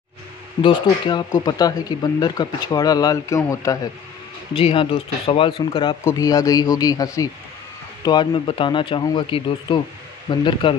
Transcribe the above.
दोस्तों, क्या आपको पता है कि बंदर का पिछवाड़ा लाल क्यों होता है? जी हाँ दोस्तों, सवाल सुनकर आपको भी आ गई होगी हंसी। तो आज मैं बताना चाहूँगा कि दोस्तों, बंदर का।